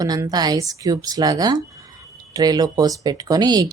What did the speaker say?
అంతా ice cubes లాగా ట్రేలో పోసి పెట్టుకొని.